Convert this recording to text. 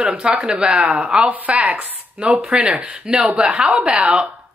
What I'm talking about. All facts, no printer. No, but how about